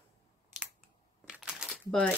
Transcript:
But